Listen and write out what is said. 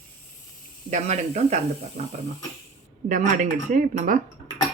டம் அடங்கிட்டோம், திறந்து பார்க்கலாம் அப்புறமா. டம் அடங்கிடுச்சு. இப்போ நம்ம